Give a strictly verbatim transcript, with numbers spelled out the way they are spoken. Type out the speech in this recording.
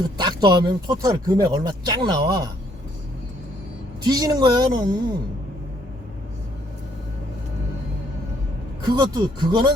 딱 더하면 토탈 금액 얼마 쫙 나와. 뒤지는 거야, 넌. 그것도 그거는.